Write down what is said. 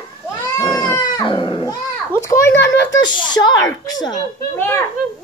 What's going on with the sharks?